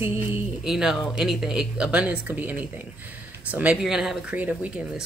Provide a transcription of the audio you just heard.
You know, anything. Abundance can be anything. So maybe you're going to have a creative weekend this